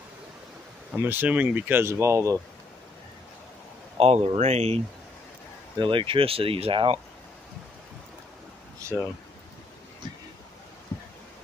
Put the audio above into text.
I'm assuming because of all the rain, the electricity's out. So.